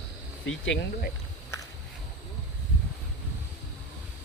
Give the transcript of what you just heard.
สีเจ๋งด้วย